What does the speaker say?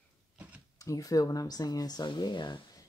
You feel what I'm saying? So yeah.